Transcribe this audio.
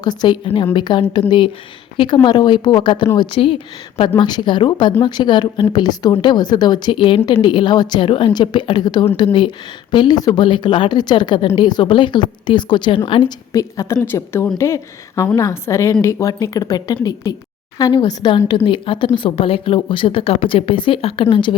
Focus చెయ్యి అని అంబిక అంటుంది. ఇక మరోవైపు ఒక అతను వచ్చి పద్మాక్షి గారు, పద్మాక్షి గారు అని పిలుస్తూ ఉంటే వసుధ వచ్చి ఏంటండి ఇలా వచ్చారు అని చెప్పి అడుగుతూ ఉంటుంది. పెళ్లి శుభలేఖలు ఆర్డర్ ఇచ్చారు కదండి, శుభలేఖలు తీసుకొచ్చాను అని చెప్పి అతను చెప్తూ ఉంటే అవునా సరే అండి, వాటిని ఇక్కడ పెట్టండి అని వసుధ అంటుంది. అతను శుభలేఖలు వసుధ కప్పు చెప్పేసి అక్కడి నుంచి.